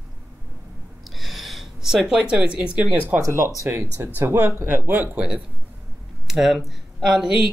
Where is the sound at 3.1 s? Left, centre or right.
Right.